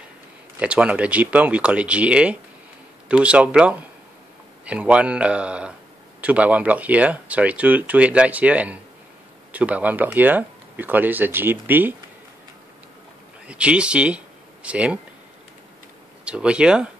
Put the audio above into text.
That's one of the G-perm, we call it GA. Two soft block and one 2x1 block here. Sorry, two headlights here and 2x1 block here. We call this a GB. GC, same. It's over here.